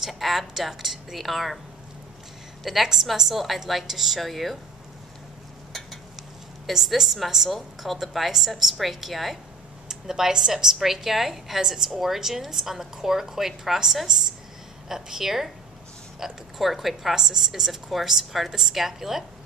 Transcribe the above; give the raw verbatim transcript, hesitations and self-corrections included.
To abduct the arm. The next muscle I'd like to show you is this muscle called the biceps brachii. The biceps brachii has its origins on the coracoid process up here. Uh, the coracoid process is, of course, part of the scapula.